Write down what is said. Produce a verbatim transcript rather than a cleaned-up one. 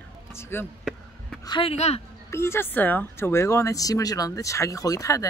지금 하율이가 삐졌어요. 저 왜건에 짐을 실었는데 자기 거기 타야 돼.